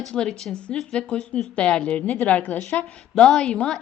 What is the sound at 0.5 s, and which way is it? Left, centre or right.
A woman's voice, left.